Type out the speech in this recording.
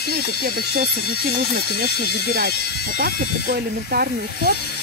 Ну и такие большие сорняки нужно, конечно, выбирать. А так вот такой элементарный уход.